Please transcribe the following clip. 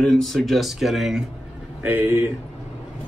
Didn't suggest getting a